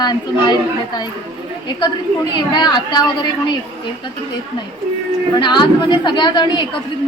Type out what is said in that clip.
यांचं माहेर इकडेच आहे. एकत्रित कोणी एवढ्या आत्या वगैरे कोणी एकत्रित येत नाही, पण आज म्हणजे सगळ्या जणी एकत्रित.